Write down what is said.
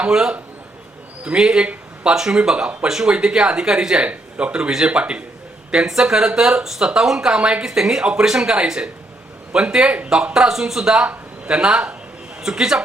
त्यामुळं तुम्ही एक पार्श्वभूमी बघा, पशुवैद्यकीय अधिकारी जे आहेत डॉक्टर विजय पाटील, त्यांचं खरं तर स्वतःहून काम आहे की त्यांनी ऑपरेशन करायचे आहे, पण ते डॉक्टर असून सुद्धा त्यांना चुकीच्या.